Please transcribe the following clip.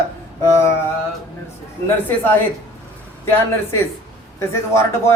Nurses आहेत त्या nurses तसेच वॉर्ड बॉय.